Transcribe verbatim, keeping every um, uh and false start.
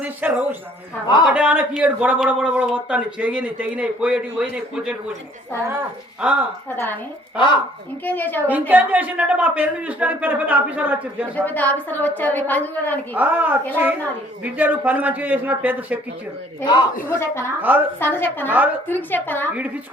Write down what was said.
తీసి ఒకటే ఆనకి ఏడు బొడ బొడ బొడ బొడ వస్తాను, చెగిని తెగినాయి, పోయేటి పోయినాయి, కూర్చొని కూర్చుని. ఆ. కదా అని ఆ. ఇంకేం చేశావు? ఇంకేం చేసిందంటే మా పేరుని చూసడానికి పెద్ద పెద్ద ఆఫీసర్లు వచ్చారు తెలుసా? పెద్ద పెద్ద ఆఫీసర్లు వచ్చారు నీ పని చూడడానికి. ఎలా ఆ, వచ్చి ఉన్నది? బిడ్డ నువ్వు పని మంచిగా చేసిన పెద్ద చెక్ ఇచ్చారు. ఏ, ఇవ్వు చెక్కనా? కాదు. సన్న చెక్కనా? కాదు. తురికి చెక్కనా? ఈడిపించు.